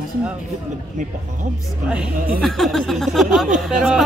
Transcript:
May pa-abs. Oo, may pa-abs din. Pero